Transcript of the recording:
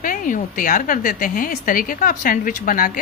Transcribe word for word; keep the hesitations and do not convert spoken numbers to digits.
यूँ तैयार कर देते हैं। इस तरीके का आप सैंडविच बना के।